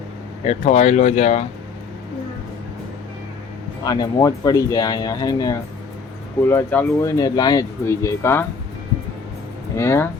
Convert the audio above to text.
હેઠો આયલો જા. અને મોજ પડી જાય અહીંયા હે ને, કુલર ચાલુ હોય ને એટલે અહીંયા જ સુઈ જાય કા હે.